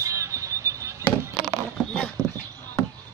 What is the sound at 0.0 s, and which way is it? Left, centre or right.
Vehicle, right.